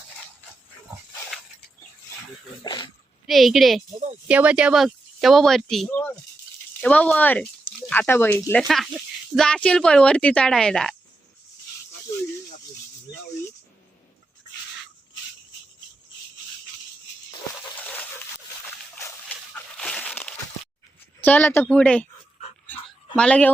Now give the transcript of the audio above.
इकडे इकडे, तेव्हा ते बघ, तेव्हा वरती, तेव्हा वर. आता बघितलं, जाशील पण वरती चढायला. चल आता पुढे मला घेऊन.